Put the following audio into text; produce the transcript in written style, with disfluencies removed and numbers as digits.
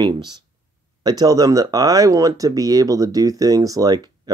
I tell them that I want to be able to do things like